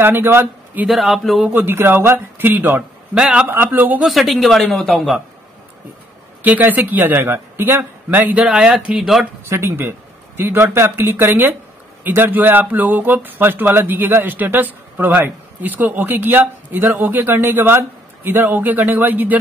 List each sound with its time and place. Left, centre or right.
0.0 s a man's voice: right
0.8 s speech: centre
1.5 s speech: right
3.2 s speech: centre
3.4 s speech: right
4.0 s speech: centre
6.4 s speech: right
8.5 s speech: centre
9.5 s speech: right